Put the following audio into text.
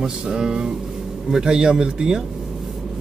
मिठाइयाँ मिलती हैं।